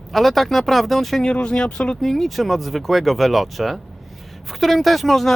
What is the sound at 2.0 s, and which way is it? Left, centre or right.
Speech, centre.